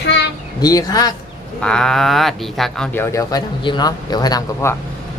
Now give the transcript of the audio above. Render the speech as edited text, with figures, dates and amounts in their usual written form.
ดีคักป้าดดีคักเอาเดี๋ยวค่อยทำคลิปเนาะเดี๋ยวค่อยทำกับพ่อ